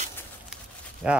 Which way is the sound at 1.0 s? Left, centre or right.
Centre.